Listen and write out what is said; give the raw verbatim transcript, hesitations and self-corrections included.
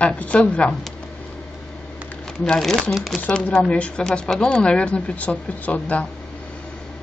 А, пятьсот грамм. Да, вес у них пятьсот грамм. Я еще как раз подумала, наверное, пятьсот, пятьсот, да.